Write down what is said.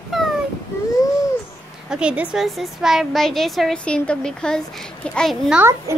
Hi. Okay, this was inspired by Jason Recinto because I'm not